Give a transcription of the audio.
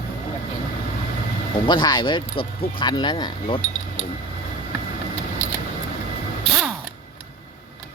อยากเห็น ผมก็ถ่ายไว้เกือบทุกคันแล้วน่ะรถผม